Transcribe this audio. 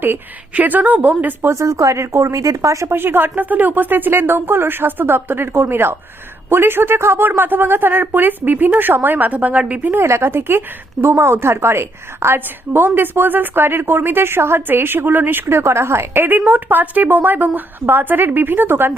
সেজন্য bomb disposal স্কোয়াডের কর্মীদের পাশাপাশি ঘটনাস্থলে উপস্থিত ছিলেন দমকল ও স্বাস্থ্য দপ্তরের কর্মীরাও। পুলিশ সূত্রে খবর, মাথাভাঙ্গা থানার পুলিশ বিভিন্ন সময় মাথাভাঙ্গার বিভিন্ন এলাকা থেকে বোমা উদ্ধার করে। আজ বোম ডিসপোজাল স্কোয়াডের কর্মীদের সাহায্যে সেগুলো নিষ্ক্রিয় করা হয়। এদিন মোট 5টি বোমা এবং বাজারের বিভিন্ন দোকান।